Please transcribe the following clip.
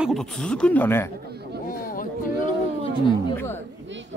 いこと続くんだね。うん。